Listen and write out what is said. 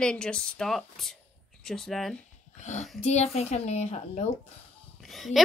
Just stopped just then. Do you think I'm near her? Nope.